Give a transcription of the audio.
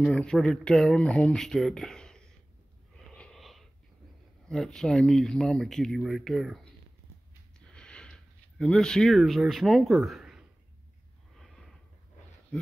The Fredericktown Homestead. That Siamese mama kitty right there. And this here is our smoker.